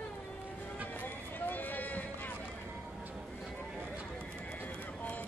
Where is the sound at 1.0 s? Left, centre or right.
Left.